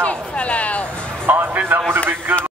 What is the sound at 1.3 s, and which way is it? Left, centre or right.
Music, right.